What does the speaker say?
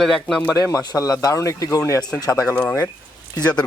এক নম্বরে মাশাআল্লাহ দারুণ একটি গরু নিয়ে আসছেন সাদা কালো রঙের, কি জাতের?